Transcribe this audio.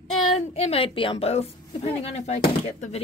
And it might be on both, depending on if I can get the video.